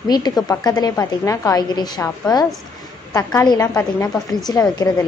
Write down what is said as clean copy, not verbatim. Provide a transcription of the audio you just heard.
வீட்டுக்கு பக்கத்துலேயே பார்த்திங்கன்னா காய்கறி ஷாப்பு. தக்காளியெல்லாம் பார்த்திங்கன்னா இப்போ ஃப்ரிட்ஜில் வைக்கிறது.